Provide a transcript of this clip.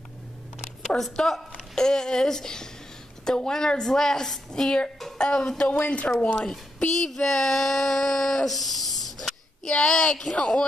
First up is the winners last year of the winter one, Beavis. Yeah, I can't wait.